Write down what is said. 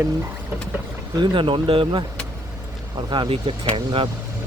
เป็น พื้นถนนเดิมนะ ค่อนข้างที่จะแข็งครับ